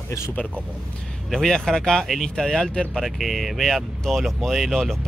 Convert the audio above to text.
Es súper cómodo. Les voy a dejar acá el Insta de Alter para que vean todos los modelos, los